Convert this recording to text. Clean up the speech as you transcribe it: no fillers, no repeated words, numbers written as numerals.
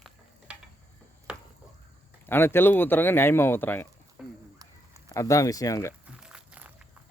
ஆனால் தெளிவு ஊற்றுறவங்க நியாயமாக ஊற்றுறாங்க. அதுதான் விஷயம் அங்கே.